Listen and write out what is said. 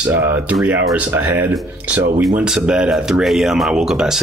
3 hours ahead. So we went to bed at 3 a.m. I woke up at